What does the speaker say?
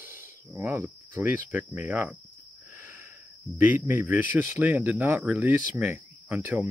Well, the police picked me up, beat me viciously, and did not release me until